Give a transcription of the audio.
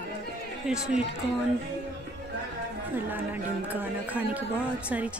फिर sweet corn, फलाना ढिमकाना, खाने की बहुत सारी।